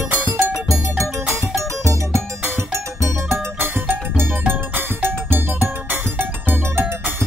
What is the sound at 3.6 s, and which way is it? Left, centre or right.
Music, right.